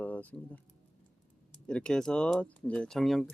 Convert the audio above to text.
좋습니다. 이렇게 해서 이제 정령.